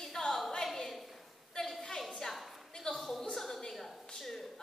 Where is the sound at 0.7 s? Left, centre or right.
Centre.